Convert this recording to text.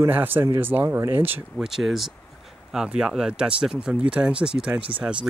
2.5 centimeters long, or an inch, which is that's different from utahensis. Utahensis has